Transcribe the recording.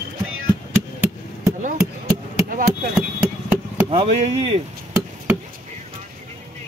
Hello, मैं बात कर। हाँ भैया जी।